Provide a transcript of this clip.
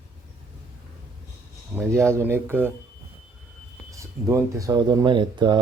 म्हणजे अजून एक 2 ते 2.25 महिन्यात.